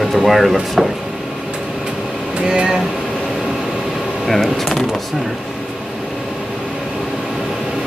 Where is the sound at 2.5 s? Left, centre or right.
Centre.